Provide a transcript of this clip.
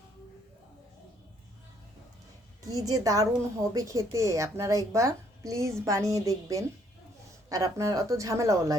কি যে দারুণ হবে খেতে, আপনারা একবার প্লিজ বানিয়ে দেখবেন। আর আপনার অত ঝামেলাও লাগে।